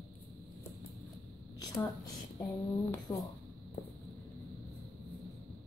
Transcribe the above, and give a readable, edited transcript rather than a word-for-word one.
Charge and draw.